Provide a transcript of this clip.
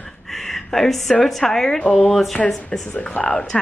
I'm so tired. Oh, let's try this. This is a cloud.